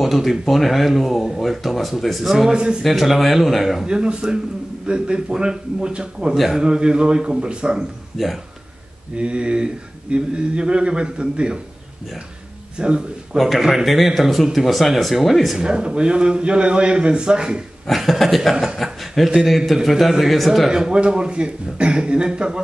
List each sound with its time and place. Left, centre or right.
0.0 s speech: centre
2.3 s a man's voice: centre
2.8 s speech: centre
3.8 s a man's voice: right
8.2 s a man's voice: centre
9.1 s a man's voice: right
12.7 s speech: right
13.4 s speech: centre
15.5 s a man's voice: right
17.8 s a man's voice: centre; by 22.6 s right